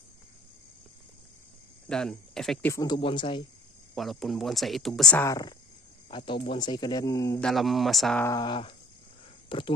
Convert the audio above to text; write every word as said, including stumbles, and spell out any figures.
Dan efektif untuk bonsai, walaupun bonsai itu besar atau bonsai kalian dalam masa pertumbuhan.